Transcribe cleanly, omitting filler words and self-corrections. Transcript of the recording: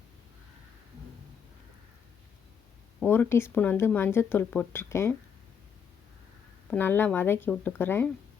1 teaspoon வந்து மஞ்சத்தூள் போட்டிருக்கேன். இப்போ நல்லா வதக்கி விட்டுக்கிறேன்.